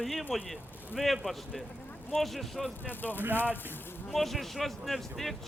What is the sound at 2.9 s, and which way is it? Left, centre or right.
Speech, left.